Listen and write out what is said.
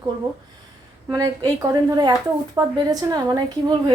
করব। মানে এই কদিন ধরে এত উৎপাত বেড়েছে না, মানে কি বলবো।